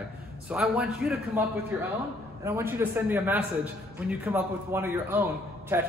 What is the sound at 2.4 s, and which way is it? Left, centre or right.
A man's voice, centre.